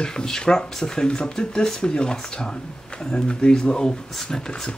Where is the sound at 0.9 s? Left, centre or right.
Left.